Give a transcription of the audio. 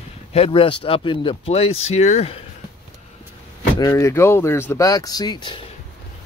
Headrest up into place here. There you go. There's the back seat.